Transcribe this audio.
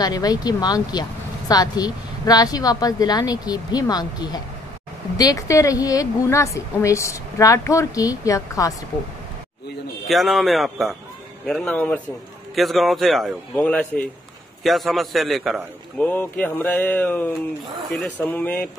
कार्रवाई की मांग किया, साथ ही राशि वापस दिलाने की भी मांग की है। देखते रहिए गुना से उमेश राठौर की यह खास रिपोर्ट। क्या नाम है आपका? मेरा नाम अमर सिंह। किस गांव से आए हो? बोंगला से। क्या समस्या लेकर आए हो? वो कि हमारे पहले समूह में।